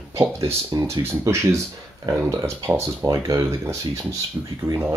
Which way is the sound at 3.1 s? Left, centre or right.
Right.